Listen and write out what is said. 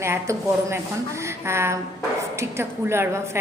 এত গরম এখন, ঠিকঠাক কুলার বা ফ্যান।